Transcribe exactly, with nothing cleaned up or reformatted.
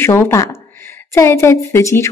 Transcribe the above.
手法，再在此基础。